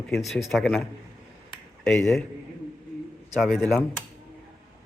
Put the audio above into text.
কিল switch থাকে না। এই যে চাবি দিলাম।